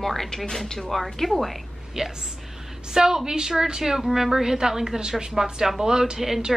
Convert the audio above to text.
More entries into our giveaway. Yes. So be sure to remember, hit that link in the description box down below to enter.